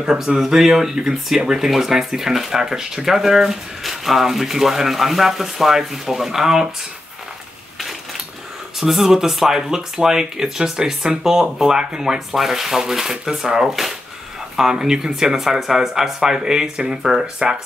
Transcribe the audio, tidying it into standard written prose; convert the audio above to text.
The purpose of this video, you can see everything was nicely kind of packaged together. We can go ahead and unwrap the slides and pull them out. So this is what the slide looks like. It's just a simple black and white slide. I should probably take this out. And you can see on the side it says S5A, standing for Sax.